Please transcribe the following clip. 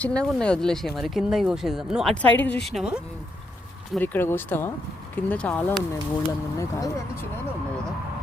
చిన్నగా ఉన్నాయి, వదిలేసే. మరి కింద కోసేద్దాం. నువ్వు అటు సైడ్కి చూసినావా? మరి ఇక్కడ కోస్తావా? కింద చాలా ఉన్నాయి, బోల్డ్ అన్ని ఉన్నాయి కాయలు. అన్ని చిన్నగానే ఉన్నాయి కదా.